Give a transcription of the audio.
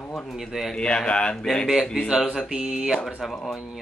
Gitu ya kan. Iya kan, Dan BXB selalu setia bersama Onyo.